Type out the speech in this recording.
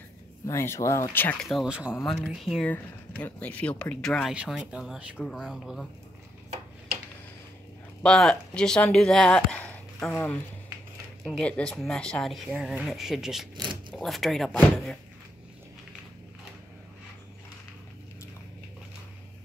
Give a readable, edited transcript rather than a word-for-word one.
Might as well check those while I'm under here. Yep, they feel pretty dry, so I ain't gonna screw around with them. But just undo that, and get this mess out of here, and it should just lift right up out of there.